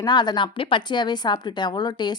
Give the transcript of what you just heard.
ஏன்னா அதை நான் அப்படியே பச்சையாகவே சாப்பிட்டுட்டேன். அவ்வளோ டேஸ்ட்.